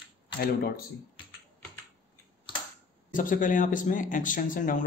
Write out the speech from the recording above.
hello.c। सबसे पहले आप इसमें एक्सटेंशन डाउनलोड।